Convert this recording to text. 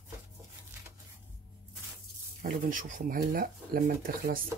هلو بنشوفهم هلا لما تخلص.